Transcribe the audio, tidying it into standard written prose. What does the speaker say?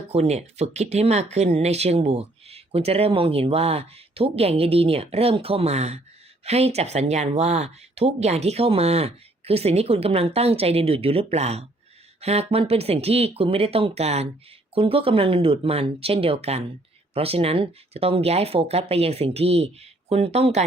คุณเนี่ยฝึกคิดให้มากขึ้นในเชิงบวก คุณจะเริ่มมองเห็นว่าทุกอย่างดีๆเนี่ยเริ่มเข้ามา ให้จับสัญญาณว่าทุกอย่างที่เข้ามา คือสิ่งที่คุณกำลังตั้งใจดึงดูดอยู่หรือเปล่า หากมันเป็นสิ่งที่คุณไม่ได้ต้องการ คุณก็กำลังดึงดูดมันเช่นเดียวกัน เพราะฉะนั้นจะต้องย้ายโฟกัสไปยังสิ่งที่คุณต้องการ